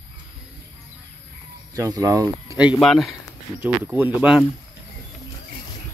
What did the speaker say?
ចង់ស្លអីក៏បានដែរ ជូរតកួនក៏បាន។